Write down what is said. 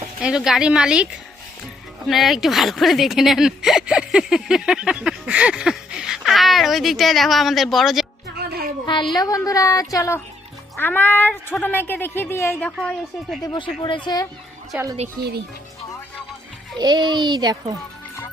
একটু গাড়ি মালিক, আপনারা একটু ভালো করে দেখে নেন। আর ওই দিকটায় দেখো আমাদের বড়। হ্যালো বন্ধুরা, চলো আমার ছোট মেয়েকে দেখিয়ে দিই। এই দেখো এসে খেতে বসে পড়েছে, চলো দেখিয়ে দিই। এই দেখো।